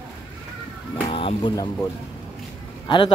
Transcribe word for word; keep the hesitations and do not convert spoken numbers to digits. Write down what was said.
Maambon-ambon. Ano to?